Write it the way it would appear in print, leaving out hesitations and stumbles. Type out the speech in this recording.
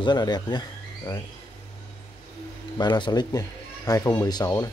Rất là đẹp nhá. Đấy. Panasonic này, 2016 này.